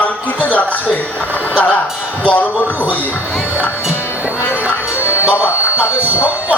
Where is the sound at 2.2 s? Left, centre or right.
Left.